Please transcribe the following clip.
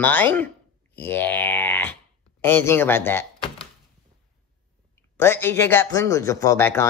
Mine? Yeah. I didn't think about that. But at least I got Pringles to fall back on.